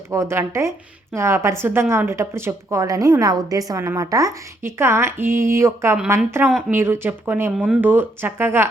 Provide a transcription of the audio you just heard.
చెప్పుకోవద్దు. అంటే పరిశుద్ధంగా ఉండేటప్పుడు చెప్పుకోవాలని నా ఉద్దేశం అన్నమాట. ఇక ఈ యొక్క మంత్రం మీరు చెప్పుకునే ముందు చక్కగా.